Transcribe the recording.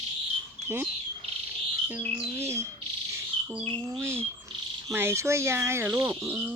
ฮะ อุ้ย อุ้ย ใหม่ช่วยยายเหรอลูก